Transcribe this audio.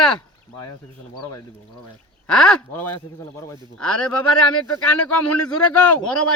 ভাই আছে পিছনে, বড় ভাই দিব, বড় ভাই। হ্যাঁ, বড় ভাই আছে পিছনে, বড় ভাই দিব। আরে বাবা রে, আমি একটু কানে কম শুনি, জোরে কও। বড় ভাই।